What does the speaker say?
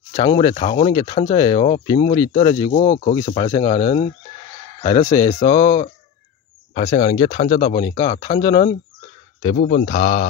작물에 다 오는 게 탄저예요. 빗물이 떨어지고 거기서 발생하는 바이러스에서 발생하는 게 탄저다 보니까 탄저는 대부분 다.